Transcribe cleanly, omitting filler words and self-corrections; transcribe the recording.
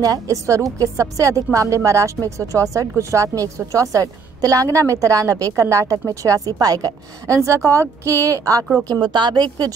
इस स्वरूप के सबसे अधिक मामले महाराष्ट्र में 164, गुजरात में 164, तेलंगाना में 93, कर्नाटक में 86 पाए गए। इंसाकॉग के आंकड़ों के मुताबिक।